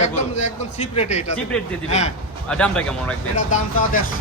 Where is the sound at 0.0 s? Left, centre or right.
Left.